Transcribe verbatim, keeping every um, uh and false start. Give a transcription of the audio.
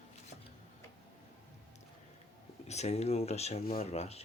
Seninle uğraşanlar var.